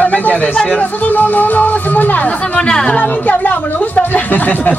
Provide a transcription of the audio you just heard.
Nosotros no hacemos nada. No hacemos nada. Solamente hablamos, nos gusta hablar.